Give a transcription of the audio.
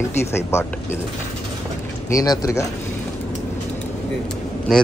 95 பாட் இது. நீ என்ன எடுத்துருக்க?